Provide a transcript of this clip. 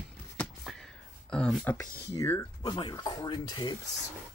Up here with my recording tapes.